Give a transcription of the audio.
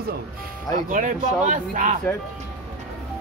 Aí, Agora é pra puxar o grito certo.